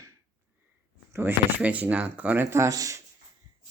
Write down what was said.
Tu się świeci na korytarz.